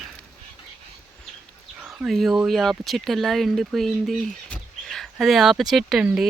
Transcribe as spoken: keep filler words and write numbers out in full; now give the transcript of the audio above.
అయ్యో, యాప చెట్టు ఎలా ఎండిపోయింది. అదే యాప చెట్టు అండి.